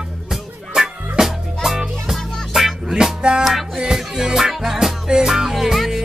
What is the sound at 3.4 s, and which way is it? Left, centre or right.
Music, centre.